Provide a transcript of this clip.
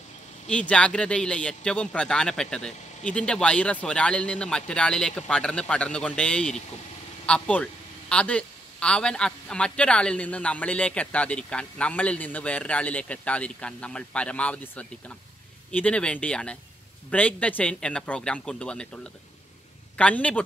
ഈ ജാഗ്രതയിലെ ഏറ്റവും പ്രധാനപ്പെട്ടത്, ഇതിൻ്റെ വൈറസ് ഒരാളിൽ നിന്ന് മറ്റൊരാളിലേക്ക് പടർന്ന് പടർന്നുകൊണ്ടേയിരിക്കും. അപ്പോൾ അത് അവൻ മറ്റൊരാളിൽ നിന്ന് നമ്മളിലേക്ക് എത്താതിരിക്കാൻ, നമ്മളിൽ നിന്ന് വേറൊരാളിലേക്ക് എത്താതിരിക്കാൻ നമ്മൾ പരമാവധി ശ്രദ്ധിക്കണം. ഇതിനു വേണ്ടിയാണ് break the chain എന്ന പ്രോഗ്രാം കൊണ്ടുവന്നിട്ടുള്ളത്. കണ്ണി.